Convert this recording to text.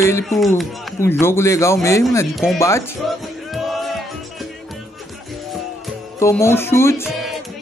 Ele por um jogo legal mesmo, né? De combate. Tomou um chute.